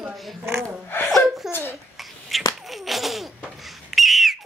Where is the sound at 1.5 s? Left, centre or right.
Left.